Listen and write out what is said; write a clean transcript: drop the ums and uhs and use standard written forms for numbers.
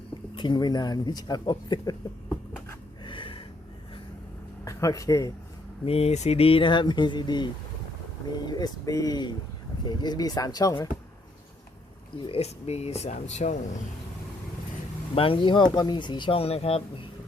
ทิ้งไว้นานวิชาคอมพิวเตอร์ โอเค มีซีดีนะครับ มีซีดี มี USB โอเค USB 3 ช่องนะ USB 3 ช่อง บางยี่ห้อก็มี4ช่องนะครับ